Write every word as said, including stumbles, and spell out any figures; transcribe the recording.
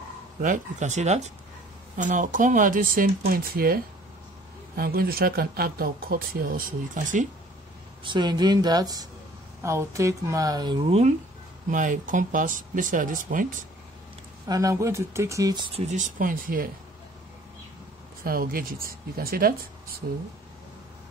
right? You can see that. And I'll come at this same point here. I'm going to strike an arc that will cut here also. You can see. So in doing that, I will take my rule, my compass, place it at this point, and I'm going to take it to this point here. So I will gauge it. You can see that. So.